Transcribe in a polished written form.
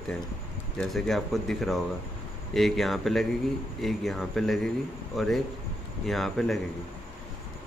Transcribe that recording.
हैं, जैसे कि आपको दिख रहा होगा। एक यहाँ पे लगेगी, एक यहाँ पे लगेगी और एक यहाँ पे लगेगी।